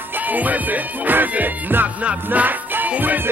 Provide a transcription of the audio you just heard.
Who is it? Who is it? Knock, knock, knock. Who is it?